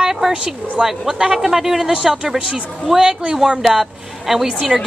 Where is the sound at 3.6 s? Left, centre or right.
Centre.